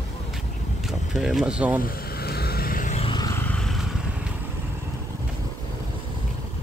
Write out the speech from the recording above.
Cà phê Amazon.